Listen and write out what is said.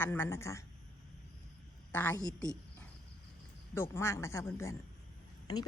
พันธุ์มันนะคะ ตาฮิติ ดกมากนะคะเพื่อนๆ อันนี้